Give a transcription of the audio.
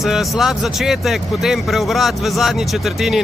Slab začetek, potem preobrat v zadnji četrtini.